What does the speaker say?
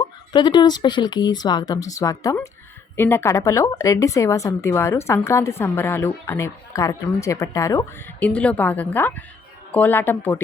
ప్రొద్దుటూరు స్పెషల్కి స్వాగతం, సుస్వాగతం. నిన్న కడపలో రెడ్డి సేవా సమితి వారు సంక్రాంతి సంబరాలు అనే కార్యక్రమం చేపట్టారు. ఇందులో భాగంగా కోలాటం పోటీ.